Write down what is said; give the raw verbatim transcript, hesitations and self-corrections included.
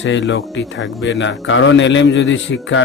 সেই লোকটি থাকবে না। কারণ এলেম যদি শিক্ষা।